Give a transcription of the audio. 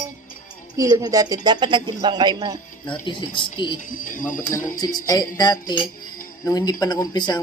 Kilo nyo dati. Dapat nagtimbang kayo, ma. Dati 60. Umabot na ng 6. Eh, dati, nung hindi pa nag-umpisa ang